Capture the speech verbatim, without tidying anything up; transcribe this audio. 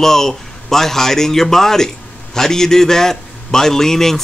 Low by hiding your body. How do you do that? By leaning